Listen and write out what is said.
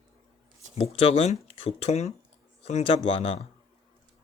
목적은 교통 혼잡 완화.